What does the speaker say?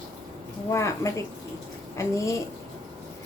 เพราะว่าไม่ได้ อันนี้